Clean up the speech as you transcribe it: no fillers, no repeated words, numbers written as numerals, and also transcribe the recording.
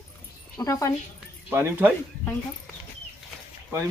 उठाओ पानी। पानी उठाई? पानी उठाओ। पानी।